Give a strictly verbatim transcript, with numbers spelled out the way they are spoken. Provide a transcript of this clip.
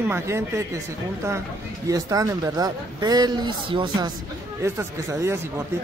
Gente que se junta y están en verdad deliciosas estas quesadillas y gorditas.